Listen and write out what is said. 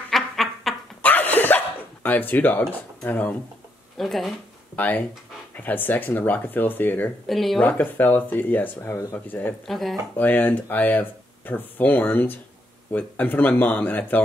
I have two dogs at home. Okay. I have had sex in the Rockefeller Theater. In New York? Rockefeller Theater, yes, however the fuck you say it. Okay. And I have performed in front of my mom, and I fell.